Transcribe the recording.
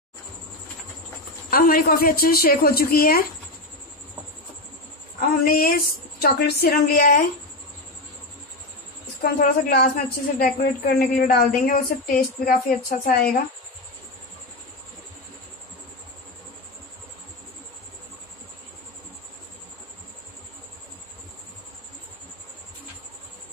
अब हमारी कॉफ़ी अच्छे से शेक हो चुकी है। अब हमने ये चॉकलेट सीरम लिया है, इसको हम थोड़ा सा ग्लास में अच्छे से डेकोरेट करने के लिए डाल देंगे और उससे टेस्ट भी काफ़ी अच्छा सा आएगा।